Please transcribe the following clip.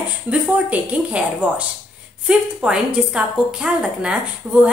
Before taking hair wash. Fifth point जिसका आपको ख्याल रखना है वो है।